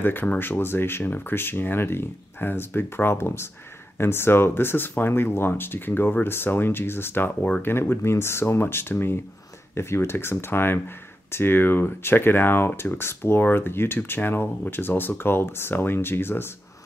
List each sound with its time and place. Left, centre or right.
0.0 s speech: left